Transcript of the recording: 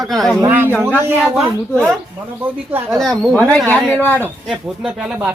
હું હંગાત નહીં આવતો, હું તો મને બહુ બીક લાગે. અલ્યા, હું મને ઘેર મેલવા હેડો. એ ભૂતને પેલા.